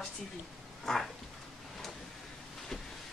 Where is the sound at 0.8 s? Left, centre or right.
Centre.